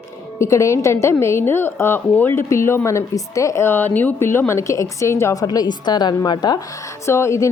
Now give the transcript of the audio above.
ఇక్కడ ఏంటంటే main old pillow మనం ఇస్తే న్యూ పిల్లో మనకి ఎక్స్చేంజ్ ఆఫర్లో ఇస్తారనమాట. సో ఇది.